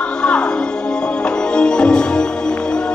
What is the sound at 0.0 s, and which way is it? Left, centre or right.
Music, centre.